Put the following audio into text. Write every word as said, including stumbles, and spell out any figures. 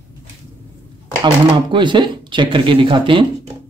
अब हम आपको इसे चेक करके दिखाते हैं।